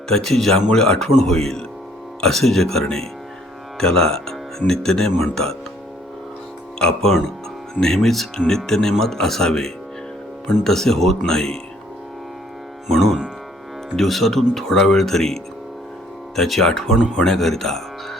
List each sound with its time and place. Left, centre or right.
0.1 s speech: centre
6.7 s speech: left
12.9 s speech: centre